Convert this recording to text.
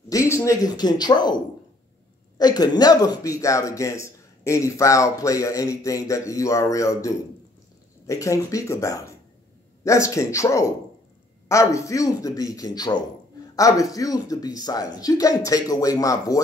These niggas controlled. They could never speak out against any foul play or anything that the URL do. They can't speak about it. That's control. I refuse to be controlled. I refuse to be silenced. You can't take away my voice.